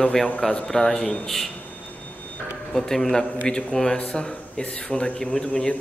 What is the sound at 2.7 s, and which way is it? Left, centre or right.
A man's voice, centre.